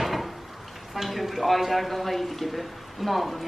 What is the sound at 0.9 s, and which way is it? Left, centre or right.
Speech, centre.